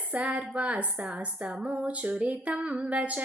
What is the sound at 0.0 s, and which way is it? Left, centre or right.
A woman's voice, right.